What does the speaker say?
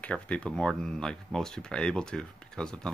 Care for people more than like most people are able to because of the.